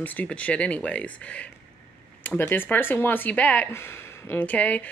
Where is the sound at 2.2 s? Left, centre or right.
Left.